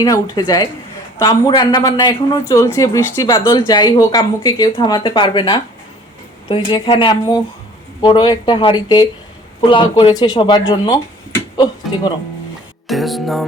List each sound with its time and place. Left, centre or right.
0.0 s speech: centre
12.9 s music: centre